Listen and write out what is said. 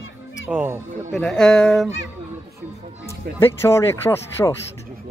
Oh, flipping it. Victoria Cross Trust.